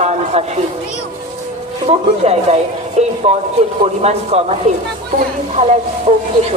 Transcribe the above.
ভাসি। বহু জায়গায় এই বর্জ্যের পরিমাণ কমাতে পুড়িয়ে ফেলার অভ্যেস।